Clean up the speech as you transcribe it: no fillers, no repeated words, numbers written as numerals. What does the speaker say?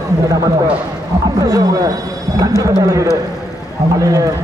Ina manko ape jong kanti bata lagi de. Alinge.